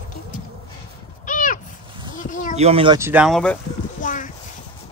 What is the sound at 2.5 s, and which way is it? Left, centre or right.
Speech, right.